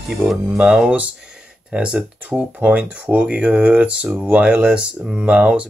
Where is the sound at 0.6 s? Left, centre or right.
Centre.